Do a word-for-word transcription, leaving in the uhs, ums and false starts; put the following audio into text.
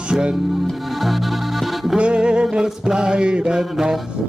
Du musst bleiben noch.